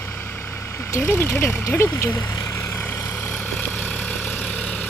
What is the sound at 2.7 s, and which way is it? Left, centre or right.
Vehicle, left.